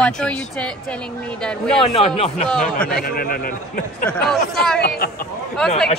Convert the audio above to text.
I thought you telling me that we are so slow. No, no, no, no, no, no, no, no, no, no. Oh, sorry. I was like,